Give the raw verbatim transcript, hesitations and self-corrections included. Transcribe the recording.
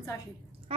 ሺህ።